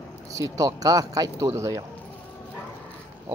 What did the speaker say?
Se tocar, cai todas aí, ó.